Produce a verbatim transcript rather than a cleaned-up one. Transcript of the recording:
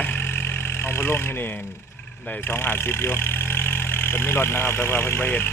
ของพ่อลุงอยู่นี่ ได้สองห้าสิบอยู่ เพิ่นมีรถนะครับ แต่ว่าเพิ่นบ่เฮ็ด